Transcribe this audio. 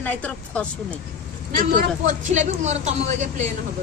ନାଇଁ, ତୋର ଖସୁନି। ନା, ମୋର ପୋଛିଲେ ବି ମୋର ତମ ବାଗିଆ ପ୍ଲେନ୍ ହବ।